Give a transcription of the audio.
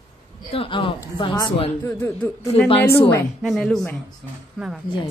ต้องเอาบางส่วน သူ နည်းနည်းလူမယ် နည်းနည်းလူမယ်။ မှန်ပါ။